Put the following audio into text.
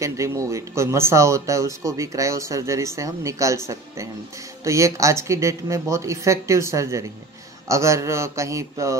Can remove it. कोई मसा होता है उसको भी क्रायोसर्जरी से हम निकाल सकते हैं। तो ये आज की डेट में बहुत इफ़ेक्टिव सर्जरी है। अगर कहीं